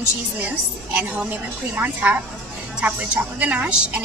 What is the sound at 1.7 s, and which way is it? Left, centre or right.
Speech, right.